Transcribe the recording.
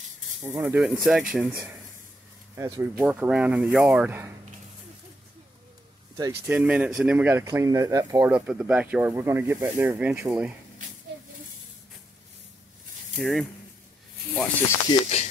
We're going to do it in sections as we work around in the yard. It takes 10 minutes, and then we got to clean that part up at the backyard. We're going to get back there eventually. Hear him? Watch this kick.